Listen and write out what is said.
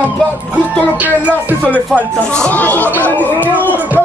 Justo lo que él hace, eso le falta. Porque ni siquiera.